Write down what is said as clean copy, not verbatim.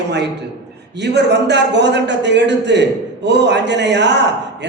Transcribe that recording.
ஆயிற்று. இவர் வந்தார் கோதண்டத்தை எடுத்து, ஓ ஆஞ்சநேயா,